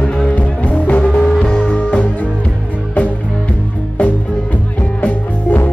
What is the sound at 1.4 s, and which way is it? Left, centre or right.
Music, centre.